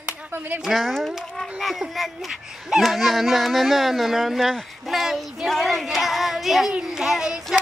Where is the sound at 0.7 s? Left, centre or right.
Centre.